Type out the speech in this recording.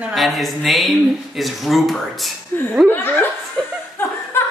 And his name is Rupert. Rupert?